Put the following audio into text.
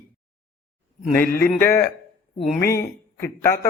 നെല്ലിന്റെ ഉമി കിട്ടാത്ത.